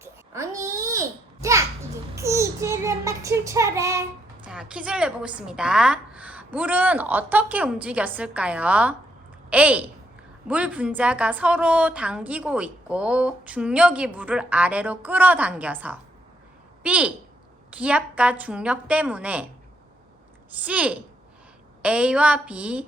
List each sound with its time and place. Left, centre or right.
0.0 s babbling: centre
2.1 s child singing: centre
4.4 s a woman's voice: centre
20.6 s a woman's voice: centre